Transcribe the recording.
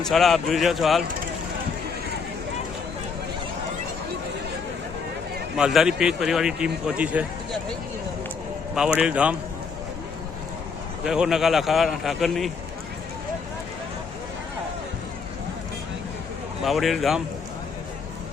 શાળા આપ જોઈ રહ્યા છો. હાલ માલધારી પેજ પરિવારની ટીમ પહોંચી છે બાવળિયાળી ધામ. જય હો નગા લાખા ઠાકરની. બાવળિયાળી ધામ.